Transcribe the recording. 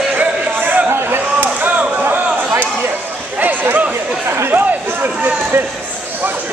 Right here. Hey,